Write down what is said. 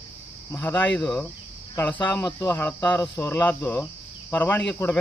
ಮಹದಾಯಿದು ಕಳಸ ಮತ್ತು ಹಳತಾರು ಸೋರ್ಲಾದ್ದು ಪರವಾನಗಿ ಕೊಡಬೇಕು.